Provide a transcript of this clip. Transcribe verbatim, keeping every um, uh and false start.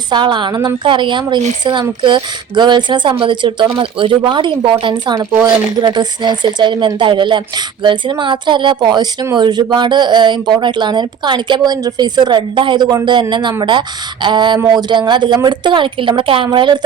ആളാണ്. നമുക്കറിയാം, റിങ്സ് നമുക്ക് ഗേൾസിനെ സംബന്ധിച്ചിടത്തോളം ഒരുപാട് ഇമ്പോർട്ടൻസ് ആണ്. ഇപ്പോൾ നമുക്ക് ഡ്രസ്സിനനുസരിച്ചായാലും എന്തായാലും അല്ലേ, ഗേൾസിന് മാത്രമല്ല ബോയ്സിനും ഒരുപാട് ഇമ്പോർട്ടന്റ് ആയിട്ടുള്ളതാണ്. ഞാനിപ്പോൾ കാണിക്കാൻ പോകുന്ന ഇന്റർഫേസ് റെഡ് ആയതുകൊണ്ട് തന്നെ നമ്മുടെ മോതിരങ്ങൾ അധികം എടുത്ത് കാണിക്കില്ല, നമ്മുടെ ക്യാമറയിൽ എടുത്ത്.